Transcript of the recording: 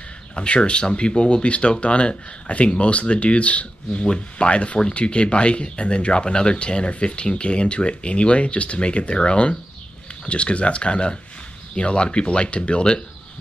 I'm sure some people will be stoked on it. I think most of the dudes would buy the 42K bike and then drop another 10 or 15K into it anyway, just to make it their own, just because that's kind of, you know, a lot of people like to build it.